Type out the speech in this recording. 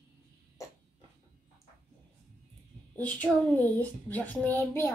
Еще у меня есть верхняя белая.